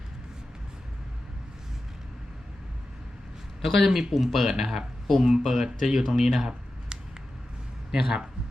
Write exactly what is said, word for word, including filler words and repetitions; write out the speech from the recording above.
แล้วก็จะมีปุ่มเปิดนะครับ ปุ่มเปิดจะอยู่ตรงนี้นะครับ เนี่ยครับ